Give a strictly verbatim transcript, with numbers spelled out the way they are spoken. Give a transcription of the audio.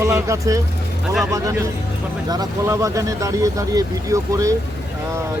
কলার কাছে কলা বাগানে, যারা কলা বাগানে দাঁড়িয়ে দাঁড়িয়ে ভিডিও করে আহ,